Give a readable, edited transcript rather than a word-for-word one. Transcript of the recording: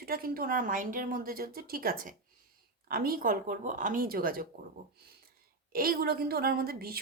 কিন্তু ওনার মাইন্ডের মধ্যে চলছে, ঠিক আছে আমিই কল করব, আমিই যোগাযোগ করব। এইগুলো কিন্তু ওনার মধ্যে ভীষণ।